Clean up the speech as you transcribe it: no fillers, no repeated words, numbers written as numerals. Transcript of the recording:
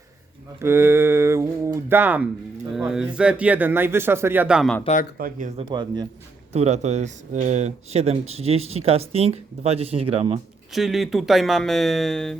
DAM Z1, najwyższa seria Dama, tak? Tak jest, dokładnie. Która to jest 7,30 casting, 2,10 grama. Czyli tutaj mamy.